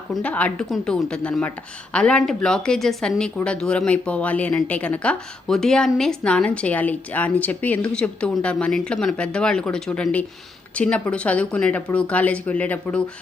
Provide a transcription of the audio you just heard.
రాకుండా అడ్డుకుంటూ ఉంటుందన్నమాట. అలాంటి బ్లాకేజెస్ అన్నీ కూడా దూరం అయిపోవాలి అని అంటే కనుక ఉదయాన్నే స్నానం చేయాలి అని చెప్పి ఎందుకు చెప్తూ ఉంటారు మన ఇంట్లో మన పెద్దవాళ్ళు కూడా చూడండి. చిన్నప్పుడు చదువుకునేటప్పుడు, కాలేజీకి వెళ్ళేటప్పుడు.